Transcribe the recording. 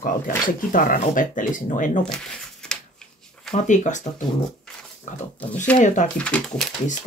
Ja se kitaran opettelisin, no en opettele. Matikasta tullut, kato tämmöisiä jotakin pikku.